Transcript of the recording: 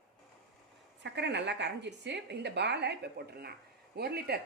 சர்க்கரை நல்லா கரைஞ்சிருச்சு. இந்த பாலை இப்போ போட்டுடலாம். 1 லிட்டர்.